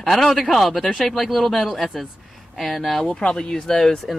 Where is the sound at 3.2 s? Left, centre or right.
Centre.